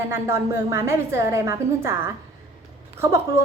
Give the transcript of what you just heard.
นันดอนเมืองมาแม่ไปเจออะไรมาเพื่อนๆจ๋า เขาบอกรวม